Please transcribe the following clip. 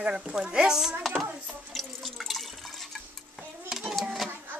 I gotta pour this.